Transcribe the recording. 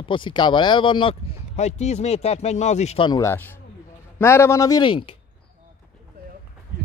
Poszikával el vannak, ha egy 10 métert megy, ma az is tanulás. Merre van a Vilink?